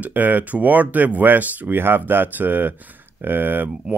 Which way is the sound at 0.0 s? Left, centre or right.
Right.